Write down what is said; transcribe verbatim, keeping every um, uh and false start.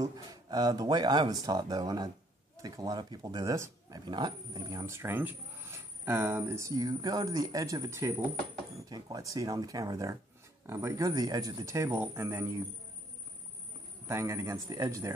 Uh, the way I was taught, though, and I think a lot of people do this, maybe not, maybe I'm strange, um, is you go to the edge of a table. You can't quite see it on the camera there, uh, but you go to the edge of the table and then you bang it against the edge there.